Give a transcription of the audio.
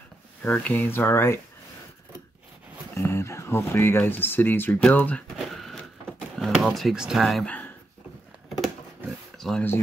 Hurricanes, all right. And hopefully you guys, the cities rebuild. It all takes time. But as long as you